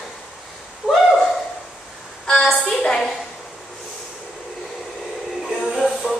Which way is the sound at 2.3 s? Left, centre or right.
Centre.